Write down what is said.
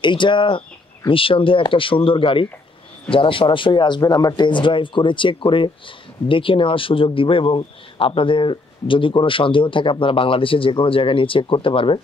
এইটা নিঃসন্দেহে একটা সুন্দর গাড়ি। যারা সরাসরি আসবেন আমরা টেস্ট ড্রাইভ করে চেক করে দেখে নেওয়ার সুযোগ দিব এবং আপনাদের যদি কোনো সন্দেহ থাকে আপনারা বাংলাদেশে যে কোনো জায়গায় নিয়ে চেক করতে পারবেন।